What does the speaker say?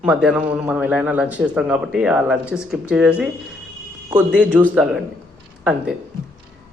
మధ్యాహ్నం మనం ఎలా అయినా లంచ్ చేస్తాం కాబట్టి ఆ లంచ్ స్కిప్ చేసేసి కొద్దిగా జ్యూస్ తాగండి, అంతే.